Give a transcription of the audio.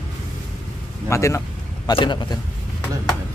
Matiin, matiin, matiin.